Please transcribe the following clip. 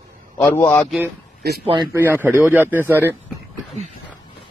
और वो आके इस पॉइंट पे यहाँ खड़े हो जाते हैं सारे।